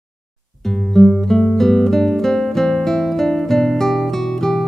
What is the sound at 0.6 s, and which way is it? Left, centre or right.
Guitar, centre.